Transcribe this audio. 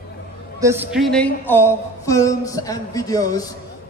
The screening of films and videos.